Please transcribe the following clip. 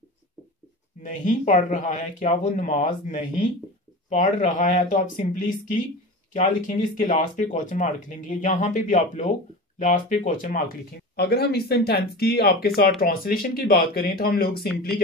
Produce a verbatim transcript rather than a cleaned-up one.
नहीं पढ़ रहा है, क्या वो नमाज नहीं पढ़ रहा है? तो आप सिंपली इसकी क्या लिखेंगे, इसके लास्ट पे क्वेश्चन मार्क लिखेंगे। यहाँ पे भी आप लोग लास्ट पे क्वेश्चन मार्क लिखेंगे। अगर हम इस सेंटेंस की आपके साथ ट्रांसलेशन की बात करें तो हम लोग सिंपली।